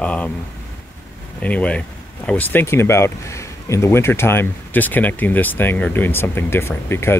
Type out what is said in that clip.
Anyway, I was thinking about in the wintertime disconnecting this thing or doing something different, because